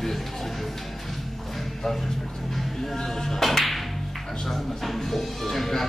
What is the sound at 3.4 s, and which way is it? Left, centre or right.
Music, centre.